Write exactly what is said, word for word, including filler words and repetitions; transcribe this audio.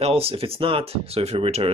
Else, if it's not, so if it returns